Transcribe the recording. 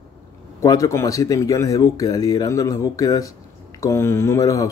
4,7 millones de búsquedas, liderando las búsquedas con números.